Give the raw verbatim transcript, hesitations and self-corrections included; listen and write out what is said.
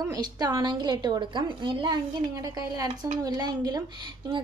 ഇഷ്ടമാണെങ്കിൽ ഇട്ട് കൊടുക്കാം. ഇല്ല എങ്കിൽ നിങ്ങളുടെ കയ്യിൽ നട്ട്സൊന്നും ഇല്ല എങ്കിലും നിങ്ങൾക്ക്.